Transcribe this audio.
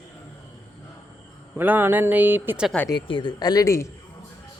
ഇവളാണ് എന്നെ ഈ പിച്ചക്കാരിയാക്കിയത് അല്ലേടി?